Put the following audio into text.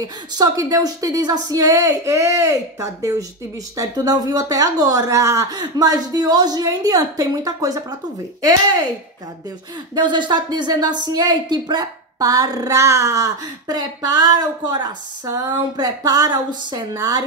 Só que Deus te diz assim: ei, eita, Deus de mistério, tu não viu até agora, mas de hoje em diante tem muita coisa para tu ver. Eita, Deus, Deus está te dizendo assim: ei, te prepara, prepara o coração, prepara o cenário.